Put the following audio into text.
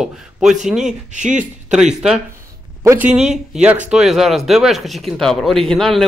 По ціні 6300. По ціні, як стоїть зараз ДВшка чи Кентавр, оригінальне.